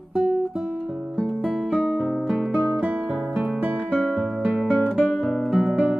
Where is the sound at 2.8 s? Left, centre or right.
Right.